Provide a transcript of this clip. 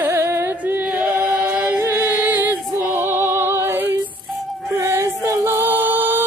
Hear his voice. Praise the Lord.